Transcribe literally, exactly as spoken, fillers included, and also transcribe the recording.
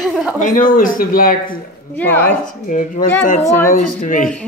I know it's the black yeah, pot. What's yeah, that supposed to be?